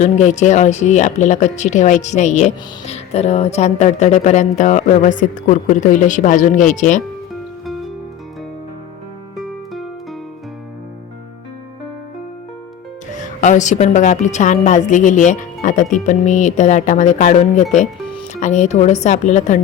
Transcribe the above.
घ्यायची आहे. अळशी आपल्याला कच्ची ठेवायची नाही आहे, तर छान तडतडेपर्यंत व्यवस्थित कुरकुरीत होईल अशी भाजून घ्यायची आहे. अळशी पण बघा आपली छान भाजली गेली आहे. आता ती पण मी त्या ताटामध्ये काढून घेते आणि हे थोडंसं आपल्याला थंड.